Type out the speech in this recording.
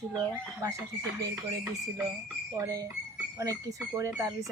বাসা থেকে বের করে দিছিল। পরে অনেক কিছু করে তাবিজ।